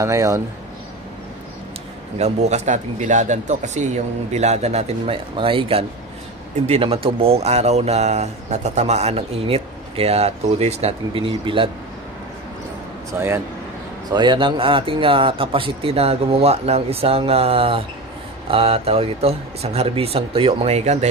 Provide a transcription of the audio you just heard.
Ngayon, hanggang bukas natin biladan to kasi yung biladan natin mga igan, hindi naman to buong araw na natatamaan ng init. Kaya 2 days natin binibilad. So ayan. So ayan ang ating capacity na gumawa ng isang tawag ito, isang harbisang tuyo mga igan. Dahil